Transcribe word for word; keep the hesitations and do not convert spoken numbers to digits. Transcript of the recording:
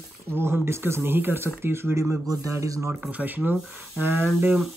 वो हम डिस्कस नहीं कर सकते इस वीडियो में because that is not professional. And.